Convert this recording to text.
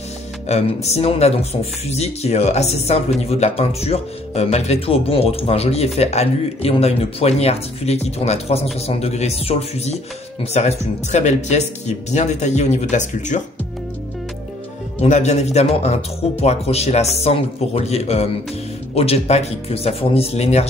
Sinon, on a donc son fusil qui est assez simple au niveau de la peinture. Malgré tout, au bout, on retrouve un joli effet alu et on a une poignée articulée qui tourne à 360 degrés sur le fusil. Donc ça reste une très belle pièce qui est bien détaillée au niveau de la sculpture. On a bien évidemment un trou pour accrocher la sangle pour relier au jetpack et que ça fournisse l'énergie.